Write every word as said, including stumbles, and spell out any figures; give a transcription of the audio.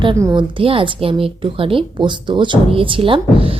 মধ্যে আজকে আমি একটুখানি পোস্তও ছড়িয়েছিলাম।